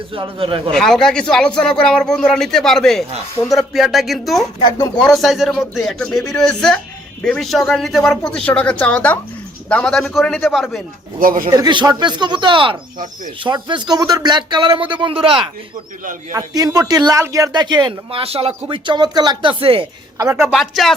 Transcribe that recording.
কিছু আলোচনা করা। হালকা কিছু আলোচনা করে আমার বন্ধুরা নিতে পারবে। বন্ধুরা, পেয়ারটা কিন্তু একদম বড় সাইজের মধ্যে একটা বেবি রয়েছে, বেবি সহকারে নিতে পারবে। 2500 টাকা চাওয়া দাম, দামাদামি করে নিতে পারবেন। এর কি শর্ট ফেস কবুতর? শর্ট ফেস কবুতর, ব্ল্যাক কালারের মধ্যে বন্ধুরা। আর তিন পট্টি লাল গিয়ার দেখেন, মাশাআল্লাহ খুবই চমৎকার লাগতাছে। আবার একটা বাচ্চা।